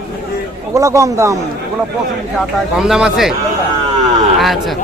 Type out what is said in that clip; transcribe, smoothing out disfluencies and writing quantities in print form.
ওগুলো কম দাম, ওগুলো 25, 28। কম দাম আছে? আচ্ছা।